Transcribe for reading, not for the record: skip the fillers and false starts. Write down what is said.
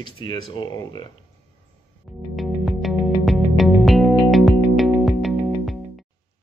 60 years or older.